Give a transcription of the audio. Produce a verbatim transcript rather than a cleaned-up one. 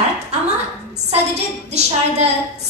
Ama sadece dışarıda.